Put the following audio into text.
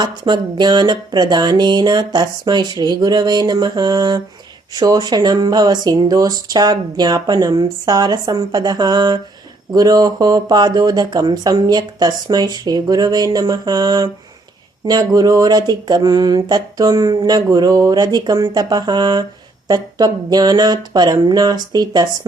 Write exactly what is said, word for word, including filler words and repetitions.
आत्मज्ञानप्रदानेन तस्मै श्रीगुरवे नमः। शोषणं भवसिन्धोश्च ज्ञापनं सारसम्पदः। गुरोः पादोदकं सम्यक् तस्मै श्रीगुरवे नमः। न गुरोरधिकं तत्त्वं न गुरोरधिकं तपः। तत्त्वज्ञानात् परं नास्ति तस्मै।